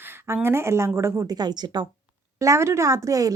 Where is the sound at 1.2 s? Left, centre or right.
Right.